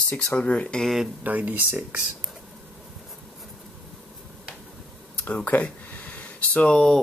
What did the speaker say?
696. Okay, so